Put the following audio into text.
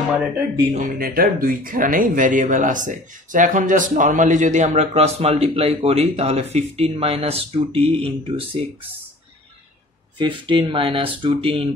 Numerator denominator দুইখানেই variable আছে। So এখন just normally যদি আমরা ক্রস মাল্টিপ্লাই করি, তাহলে 15 minus 2t into 6, 15 minus 2t।